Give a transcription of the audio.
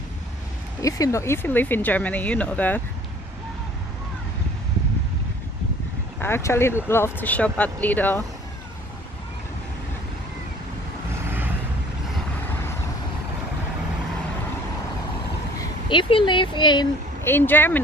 If you live in Germany, you know that. I actually love to shop at Lidl. If you live in Germany,